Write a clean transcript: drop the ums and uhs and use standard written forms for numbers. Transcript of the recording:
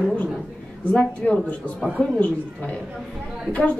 Нужно знать твердо, что спокойна жизнь твоя. И каждый.